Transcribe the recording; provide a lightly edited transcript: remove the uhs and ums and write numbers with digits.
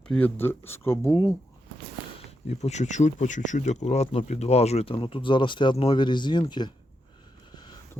Під скобу і по чуть-чуть, по чуть-чуть акуратно підважуєте. Ну, тут зараз стоять нові резинки.